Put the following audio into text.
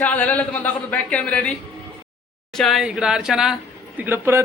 चहा झालेला आहे, तुम्हाला दाखवतो बॅक कॅमेऱ्यानी. चहा आहे, इकडं अर्चना, तिकडं परत.